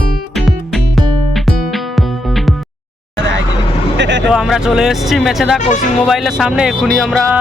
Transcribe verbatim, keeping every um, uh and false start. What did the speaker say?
তো আমরা চলে এসেছি মেচেদা কৌশিক মোবাইলের সামনে। এক্ষুনি আমরা।